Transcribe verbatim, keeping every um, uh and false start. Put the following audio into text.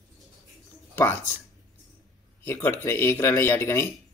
पाच. हे कट केलं, एक राहिलं या ठिकाणी.